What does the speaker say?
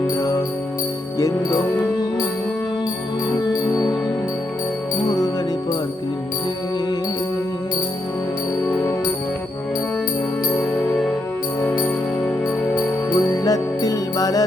எங்கும் முருகனை பார்க்கின்றேன். உள்ளத்தில் மலர்.